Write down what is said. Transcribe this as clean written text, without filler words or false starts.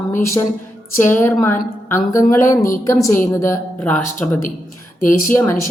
Commission chairman, അംഗങ്ങളെ നീക്കം ചെയ്യുന്നത് രാഷ്ട്രപതി. ദേശീയ മനുഷ്യ